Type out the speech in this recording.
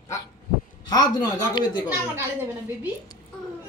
হাত নয়, যা করবে তে করবে। আমার গালে দেবে না বেবি।